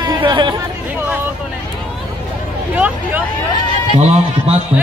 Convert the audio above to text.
Tolong cepat.